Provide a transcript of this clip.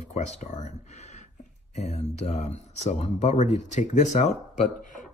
Questar. And so I'm about ready to take this out, but